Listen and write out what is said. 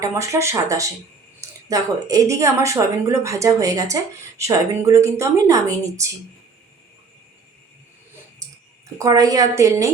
মশলার স্বাদ আসে। দেখো এইদিকে আমার সয়াবিনগুলো ভাজা হয়ে গেছে, সয়াবিনগুলো কিন্তু আমি নামিয়ে নিচ্ছি। কড়াইয়ে আর তেল নেই।